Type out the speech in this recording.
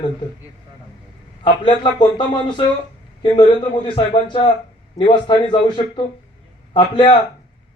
नंतर आपल्यातला कोणता माणूस आहे हो की नरेंद्र मोदी साहेबांच्या निवासस्थानी जाऊ शकतो? आपल्या